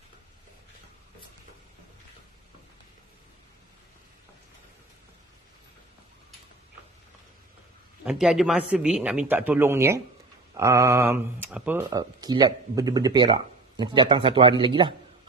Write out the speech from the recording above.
Nanti ada masa, Bi, nak minta tolong ni eh. Apa kilat benda-benda perak. Nanti datang satu hari lagi lah.